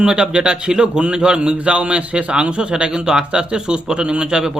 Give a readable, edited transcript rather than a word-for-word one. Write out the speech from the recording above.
নিম্নচাপ যেটা ছিল ঘূর্ণিঝড় মিগজাউমের শেষ অংশ, সেটা কিন্তু আস্তে আস্তে সুস্পষ্ট নিম্নচাপে।